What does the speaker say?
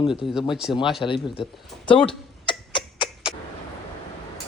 घेतो. इथं मच्छर माशाला फिरतात. चल उठ.